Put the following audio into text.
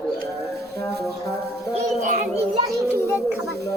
ইল্লা খাবার।